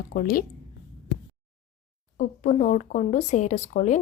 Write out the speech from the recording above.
ಹಾಕ್ಕೊಳ್ಳಿ. ಉಪ್ಪು ನೋಡಿಕೊಂಡು ಸೇರಿಸ್ಕೊಳ್ಳಿ.